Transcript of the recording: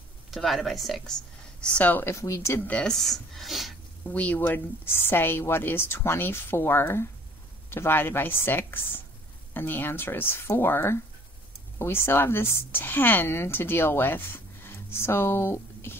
Divided by 6. So if we did this, we would say what is 24 divided by 6, and the answer is 4. But we still have this 10 to deal with. So